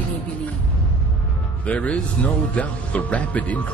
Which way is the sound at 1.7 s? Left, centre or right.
Left.